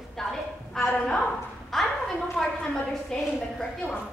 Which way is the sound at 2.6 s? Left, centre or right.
Centre.